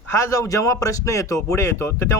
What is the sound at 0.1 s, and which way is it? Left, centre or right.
Speech, left.